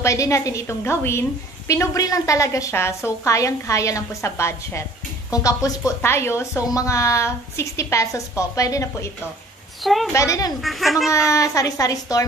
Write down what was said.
Pwede natin itong gawin. Pinobre lang talaga siya, so kayang-kaya lang po sa budget. Kung kapos po tayo, so mga 60 pesos po, pwede na po ito. Sure. Pwede na sa mga sari-sari store.